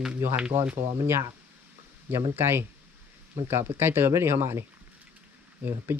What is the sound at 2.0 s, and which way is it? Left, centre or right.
Speech, right.